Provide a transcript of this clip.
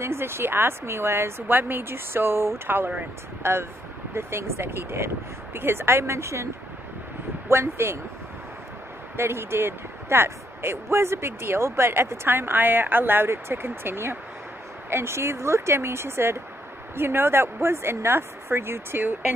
Things that she asked me was, what made you so tolerant of the things that he did? Because I mentioned one thing that he did that it was a big deal, but at the time I allowed it to continue. And she looked at me and she said, you know, that was enough for you to. And